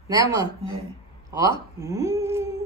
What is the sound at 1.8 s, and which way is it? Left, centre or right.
Speech, centre.